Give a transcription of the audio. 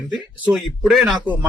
So ఇప్పుడే నాకు.